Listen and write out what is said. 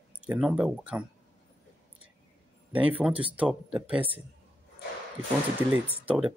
The number will come. Then if you want to stop the person, if you want to delete, stop the